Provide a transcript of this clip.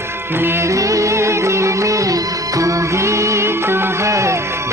मेरे दिल में तू ही तू है।